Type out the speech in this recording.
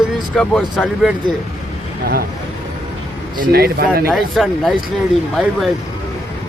తీసుకపో చలి పెడితే. Nice and nice lady, my wife.